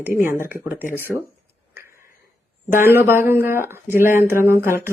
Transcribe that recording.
మీ అందరికీ కూడా తెలుసు. దానిలో భాగంగా జిల్లా యంత్రాంగం కలెక్టర్.